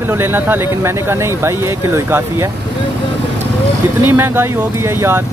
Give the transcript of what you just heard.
Kilo लेना था, लेकिन मैंने कहा नहीं भाई 1 किलो ही काफ़ी है। कितनी महंगाई हो गई है यार।